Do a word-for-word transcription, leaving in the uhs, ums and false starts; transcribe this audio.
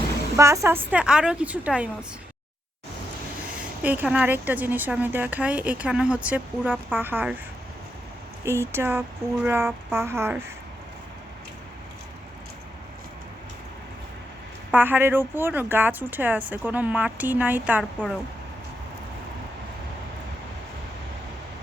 বাস আসতে আরও কিছু টাইম আছে। এখানে আরেকটা জিনিস আমি দেখাই, এখানে হচ্ছে পুরা পাহাড়, এইটা পুরা পাহাড়, পাহাড়ের ওপর গাছ উঠে আছে, কোনো মাটি নাই তারপরেও।